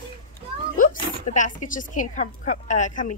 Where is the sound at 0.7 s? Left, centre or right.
Left.